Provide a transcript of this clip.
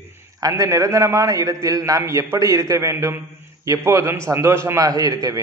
அந்த நிரந்தரமான இடத்தில் நாம் எப்படி இருக்க வேண்டும்? எப்போதும் சந்தோஷமாக இருக்க வேண்டும்.